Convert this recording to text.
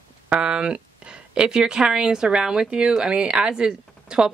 If you're carrying this around with you, I mean, as is 12.